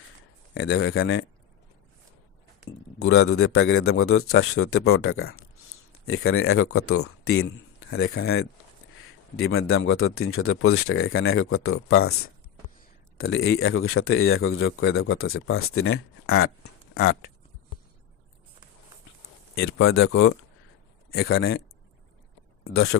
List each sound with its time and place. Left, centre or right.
0.5 s speech: left
3.0 s speech: left
13.1 s speech: left
19.5 s speech: left
22.6 s speech: left